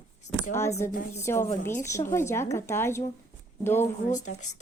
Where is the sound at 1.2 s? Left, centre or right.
Centre.